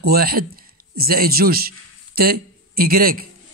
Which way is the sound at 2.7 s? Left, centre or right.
Right.